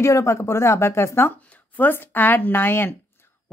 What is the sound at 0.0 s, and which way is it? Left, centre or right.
A woman's voice, left.